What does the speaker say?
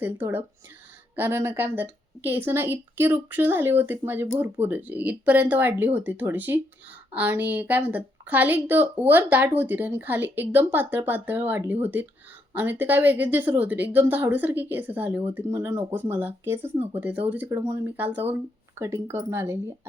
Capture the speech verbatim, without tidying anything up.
थोडं, कारण काय म्हणतात, केस ना इतकी वृक्ष झाली होती माझी भरपूर, इथपर्यंत वाढली होती थोडीशी. आणि काय म्हणतात, खाली एकदम वर दाट होती आणि खाली एकदम पातळ पातळ वाढली होती आणि ते काय वेगळेच दिसत होते, एकदम झाडूसारखी केस झाली होती. म्हणलं नकोच मला केसच नको ते, जाऊ दे तिकडं, म्हणून मी काल जाऊन कटिंग करून आलेली.